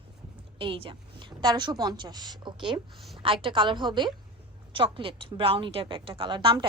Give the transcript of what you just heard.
এই যে 1350। ওকে, আরেকটা কালার হবে চকলেট ব্রাউনি টাইপের একটা কালার। দামটা?